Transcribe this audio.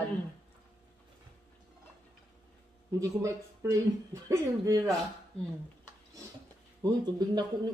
Hindi ko ma-explain yung bira. Uy, tubig na ko.